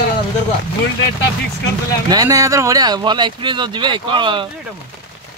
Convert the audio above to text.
ଭିତରକୁ। ଭୁଲ ଡେଟଟା ଫିକ୍ସ କରିଦେଲେ। ନାଇଁ ନାଇଁ, ଏଥର ବଢିଆ ଭଲ ଏକ୍ସପିରିଏନ୍ସ ଅଛି ବେ। କଣ?